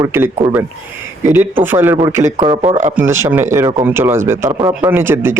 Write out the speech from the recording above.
উপর ক্লিক করবেন। এডিট প্রোফাইলের উপর ক্লিক করার পর আপনাদের সামনে এরকম চলে আসবে। তারপর আপনারা নিচের দিকে